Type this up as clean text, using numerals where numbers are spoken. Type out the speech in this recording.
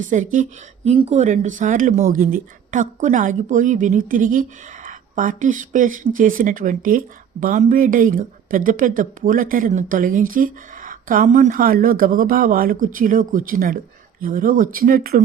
సరికి ఇంకో 2 సార్లు మోగింది. టక్కున ఆగిపోయి వెనుతిరిగి పార్టిసిపేషన్ చేసినటువంటి బాంబే డైయింగ్ పెద్ద పెద్ద పూల తెరను తొలగించి కామన్ హాల్లో గబగబా వాలు కుర్చీలో కూర్చున్నాడు. ఎవరో వచ్చినట్లు.